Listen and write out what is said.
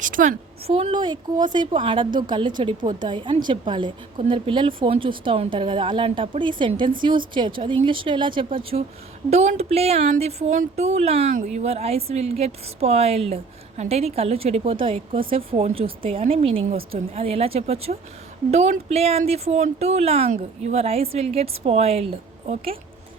Next one, ఫోన్లో ఎక్కువసేపు ఆడద్దు, కళ్ళు చెడిపోతాయి అని చెప్పాలి. కొందరు పిల్లలు ఫోన్ చూస్తూ ఉంటారు కదా, అలాంటప్పుడు ఈ సెంటెన్స్ యూజ్ చేయొచ్చు. అది ఇంగ్లీష్లో ఎలా చెప్పొచ్చు? Don't play on the phone too long, your eyes will get spoiled. అంటే నీ కళ్ళు చెడిపోతావు ఎక్కువసేపు ఫోన్ చూస్తే అని మీనింగ్ వస్తుంది. అది ఎలా చెప్పొచ్చు? Don't play on the phone too long, your eyes will get spoiled. Okay.